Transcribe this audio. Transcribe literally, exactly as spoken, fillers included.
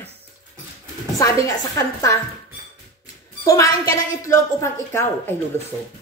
Sabi nga sa kanta, kumain ka ng itlog upang ikaw ay lulusog.